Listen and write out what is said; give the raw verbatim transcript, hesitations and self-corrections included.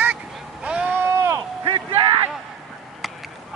Ball! Pick that!